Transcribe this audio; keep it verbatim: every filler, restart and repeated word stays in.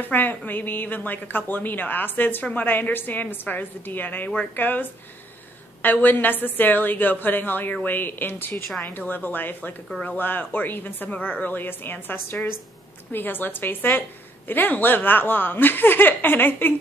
Different, maybe even like a couple amino acids from what I understand as far as the D N A work goes. I wouldn't necessarily go putting all your weight into trying to live a life like a gorilla or even some of our earliest ancestors, because let's face it, they didn't live that long. And I think